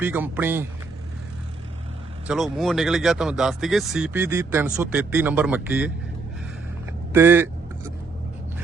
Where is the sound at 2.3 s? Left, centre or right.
Centre.